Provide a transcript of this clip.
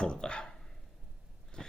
Burada.